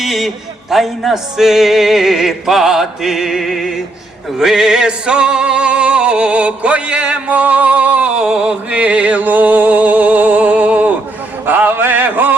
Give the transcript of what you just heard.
Та й насипати високоє могилу, а.